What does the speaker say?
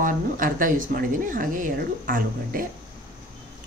Corn ಅರ್ಧ use ಮಾಡಿದ್ದೀನಿ. ಹಾಗೆ 2 ಆಲೂಗಡ್ಡೆ.